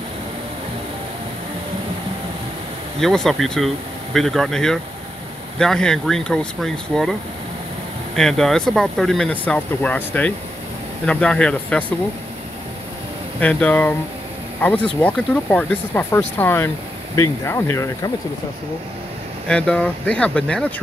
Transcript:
Yo, what's up, YouTube? Peter Gardner here, down here in Green Cove Springs, Florida. And it's about 30 minutes south of where I stay. And I'm down here at a festival. And I was just walking through the park. This is my first time being down here and coming to the festival. And they have banana trees.